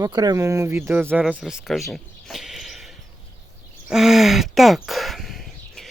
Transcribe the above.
В окремому відео зараз розкажу. Так.